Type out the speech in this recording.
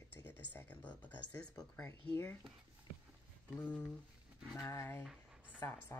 To get the second book, because this book right here blew my socks off.